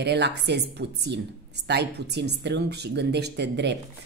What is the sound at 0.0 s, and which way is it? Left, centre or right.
Speech, right.